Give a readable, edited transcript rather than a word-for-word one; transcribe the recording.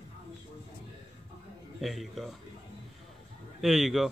There you go. There you go.